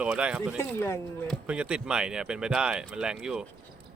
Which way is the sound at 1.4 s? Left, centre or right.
Centre.